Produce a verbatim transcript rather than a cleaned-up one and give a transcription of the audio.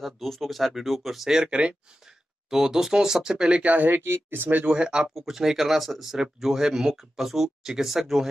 साथ दोस्तों के साथ वीडियो को शेयर करें। तो दोस्तों सबसे पहले क्या है कि इसमें जो है आपको कुछ नहीं करना, सिर्फ जो है मुख्य पशु चिकित्सक जो है।